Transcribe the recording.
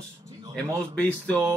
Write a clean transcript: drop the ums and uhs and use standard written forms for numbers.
Hemos visto